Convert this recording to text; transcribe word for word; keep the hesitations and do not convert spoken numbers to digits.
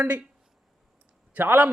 చాలా.